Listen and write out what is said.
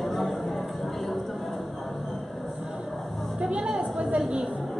Que le gustó mucho. ¿Qué viene después del give?